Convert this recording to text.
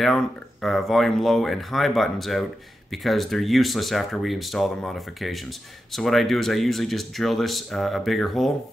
Down, volume low and high buttons out because they're useless after we install the modifications. So what I do is I usually just drill this a bigger hole.